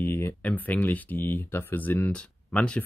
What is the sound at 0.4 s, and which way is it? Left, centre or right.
Speech, centre.